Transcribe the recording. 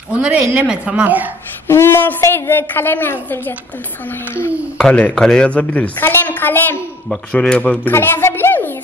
Onları elleme, tamam. Mum olsaydı kalem yazdıracaktım sana ya. Kale, kale yazabiliriz. Kalem, kalem. Bak şöyle yapabiliriz. Kale yazabilir miyiz?